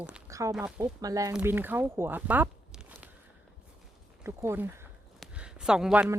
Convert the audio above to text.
เข้ามาปุ๊บแมลงบินเข้าหัวปั๊บ ทุกคน2 วันมัน